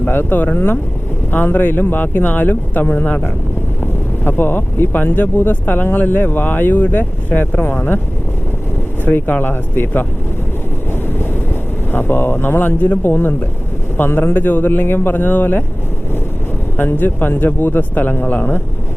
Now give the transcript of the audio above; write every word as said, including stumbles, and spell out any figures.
അതിൽ ഒരെണ്ണം ആന്ധ്രയിലും ബാക്കി നാലും തമിഴ്നാടാണ്. അപ്പോൾ ഈ പഞ്ചഭൂത സ്ഥലങ്ങളിലെ വായുവിടെ ക്ഷേത്രമാണ് ശ്രീകാളഹസ്തി കേട്ടോ. അപ്പോൾ നമ്മൾ അഞ്ചിലും പോകുന്നുണ്ട്. പന്ത്രണ്ട് ജ്യോതിർലിംഗം പറഞ്ഞതുപോലെ അഞ്ച് പഞ്ചഭൂത സ്ഥലങ്ങളാണ്.